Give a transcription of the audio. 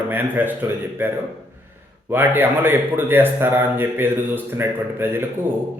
మేనిఫెస్టోలో చెప్పారో వాటి అమలు ఎప్పుడు చేస్తారా అని చెప్పి ఎదురు చూస్తున్నటువంటి ప్రజలకు.